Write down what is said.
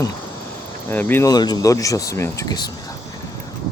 민원을 좀 넣어주셨으면 좋겠습니다.